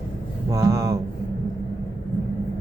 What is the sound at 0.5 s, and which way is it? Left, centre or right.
Speech, centre.